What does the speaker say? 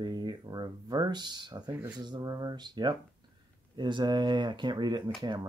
The reverse, I think this is the reverse. Yep. Is a, I can't read it in the camera.